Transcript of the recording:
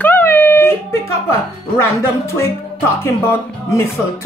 He pick up a random twig talking about mistletoe.